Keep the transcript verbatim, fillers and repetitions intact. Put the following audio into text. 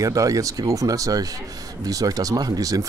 Er da jetzt gerufen hat, sage ich, wie soll ich das machen? Die sind